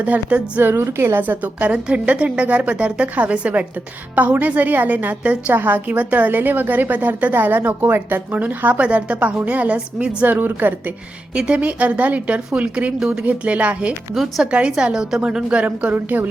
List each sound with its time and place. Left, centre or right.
0.0 s a woman's voice: right
0.6 s a woman's voice: right
1.5 s a woman's voice: right
10.2 s a woman's voice: right
11.3 s a woman's voice: centre